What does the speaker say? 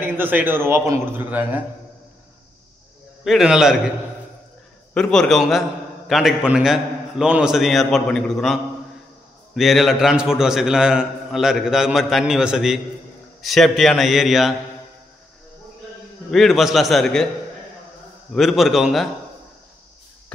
இந்த சைடு ஒரு ஓப்பன் கொடுத்துருக்குறாங்க. வீடு நல்லா இருக்குது. விருப்பம் இருக்கவங்க காண்டாக்ட் பண்ணுங்கள். லோன் வசதியும் ஏற்பாடு பண்ணி கொடுக்குறோம். இந்த ஏரியாவில் டிரான்ஸ்போர்ட் வசதியெலாம் நல்லா இருக்குது. அது மாதிரி தண்ணி வசதி, சேஃப்டியான ஏரியா, வீடு ஃபஸ்ட் கிளாஸாக இருக்குது. விருப்பம் இருக்கவங்க.